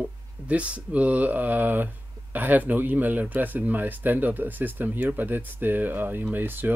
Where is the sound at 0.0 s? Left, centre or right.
Centre.